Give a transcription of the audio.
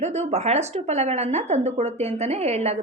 ಬಹಳಷ್ಟು ಫಲಗಳನ್ನು ತಂದುಕೊಡುತ್ತೆ ಅಂತಲೇ ಹೇಳಲಾಗುತ್ತೆ.